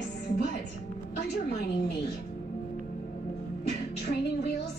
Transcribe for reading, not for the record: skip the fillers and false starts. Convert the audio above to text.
What? Undermining me. Training wheels?